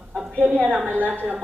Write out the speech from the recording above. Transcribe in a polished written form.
A pinhead on my left and a